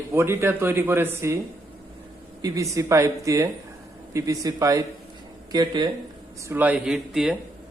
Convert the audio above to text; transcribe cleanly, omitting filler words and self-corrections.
বডিটা তৈরি করেছি পিভিসি পাইপ দিয়ে, পিভিসি পাইপ কেটে চুলায় হিট দিয়ে।